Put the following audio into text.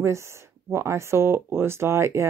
With what I thought was like, yeah,